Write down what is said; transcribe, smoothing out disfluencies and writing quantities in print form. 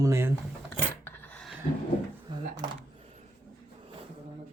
Mo na yan. Wala na.